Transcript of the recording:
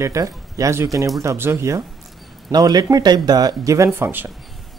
Later, as you can able to observe here. Now let me type the given function.